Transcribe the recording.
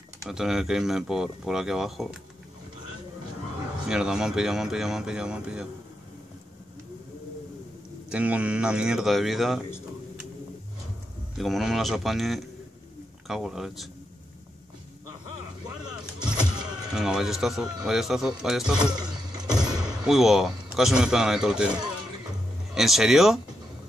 Voy a tener que irme por aquí abajo. Mierda, me han pillado, me han pillado, me han pillado, me han pillado. Tengo una mierda de vida. Y como no me las apañe, cago en la leche. Venga, ballestazo, ballestazo, ballestazo. Uy, wow, casi me pegan ahí todo el tiro. ¿En serio?